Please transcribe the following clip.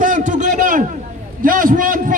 Stand together. Just one.